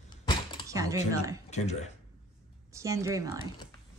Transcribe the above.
Kendre Miller. Kendre. Kendre Miller.